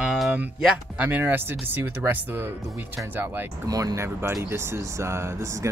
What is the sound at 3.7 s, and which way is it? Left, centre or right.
Speech, right.